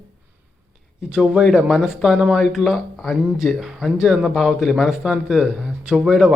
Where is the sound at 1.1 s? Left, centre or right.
Right.